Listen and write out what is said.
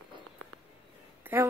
Now.